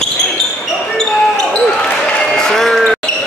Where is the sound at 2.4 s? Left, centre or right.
Centre.